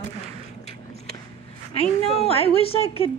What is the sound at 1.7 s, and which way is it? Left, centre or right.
A woman's voice, left.